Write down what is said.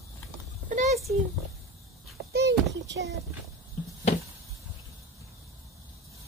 Bless you. Thank you, Chad.